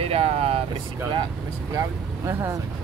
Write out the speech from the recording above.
Reciclable. Ajá.